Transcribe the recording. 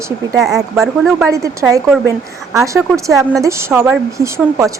রেসিপিটা একবার হলেও বাড়িতে ট্রাই করবেন। আশা করছি আপনাদের সবার ভীষণ পছন্দ।